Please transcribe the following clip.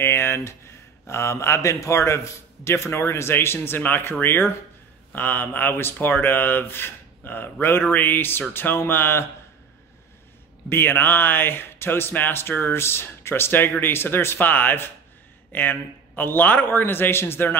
And I've been part of different organizations in my career. I was part of Rotary, Sertoma, BNI, Toastmasters, Trustegrity. So there's five. And a lot of organizations, they're